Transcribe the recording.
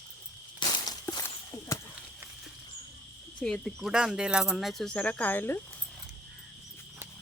చేతికి కూడా అందేలాగా ఉన్నాయి చూసారా కాయలు.